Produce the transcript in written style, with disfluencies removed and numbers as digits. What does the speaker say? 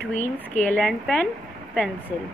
Between scale and pen, pencil.